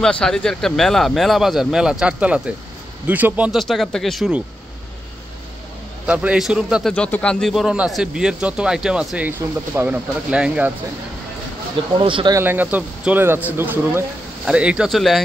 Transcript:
শাড়িজের একটা মেলা, মেলা বাজার, মেলা চারতলাতে 250 টাকা থেকে শুরু। তারপরে এই শোরুমটাতে যত কাঞ্জিবরণ আছে, বিয়ের যত আইটেম আছে এই শোরুমটাতে পাবেন আপনারা। লেহেঙ্গা আছে, যে 1500 টাকা লেহেঙ্গা তো চলে যাচ্ছে শোরুমে। আর এইটা হচ্ছে।